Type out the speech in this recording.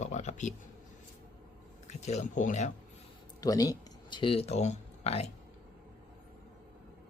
บอกว่ากระพริบ ก็เจอลำโพงแล้ว ตัวนี้ชื่อตรงไป